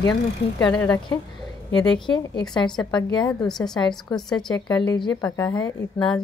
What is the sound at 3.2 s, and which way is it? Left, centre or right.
A woman's voice, centre.